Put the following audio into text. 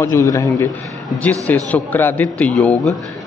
मौजूद रहेंगे, जिससे शुक्रादित्य योग।